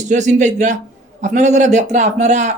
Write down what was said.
নিশ্চয় চিন পাইতরা। আপনারা যারা দেখতরা, আপনারা